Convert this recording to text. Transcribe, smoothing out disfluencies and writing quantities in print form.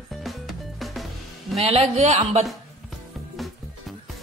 மிளகு 50.